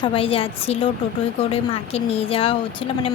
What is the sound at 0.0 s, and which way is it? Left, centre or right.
Speech, centre.